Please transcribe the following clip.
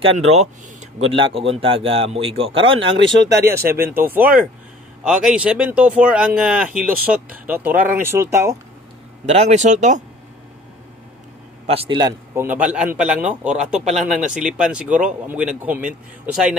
Draw. Good luck ug untag muigo. Karon ang resulta diya 724. Okay, 724 ang hilusot. No, turarang resulta oh. Darang resulta. Pastilan. Kung nabalaan pa lang no or ato pa lang nang nasilipan siguro, wa mo nag-comment. Usay.